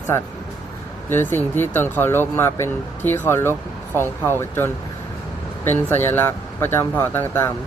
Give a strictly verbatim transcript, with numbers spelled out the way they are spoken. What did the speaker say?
สัตว์ หรือสิ่งที่ตนเคารพมาเป็นที่เคารพของเผ่าจนเป็นสัญลักษณ์ประจำเผ่าต่างๆ